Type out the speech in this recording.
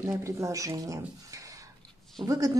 Предложение. Выгодное.